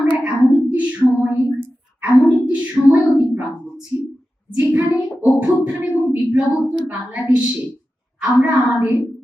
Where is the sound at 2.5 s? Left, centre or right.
Centre.